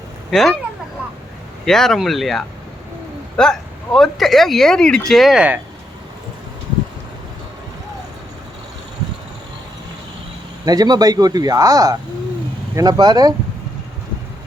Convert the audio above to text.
ஏ? ஏற முடியலையா? ஓகே, ஏ ஏறிடுச்சே. நிஜமா பைக் ஓட்டுவியா? என்ன பாரு.